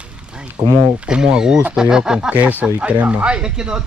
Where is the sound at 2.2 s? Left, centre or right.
Right.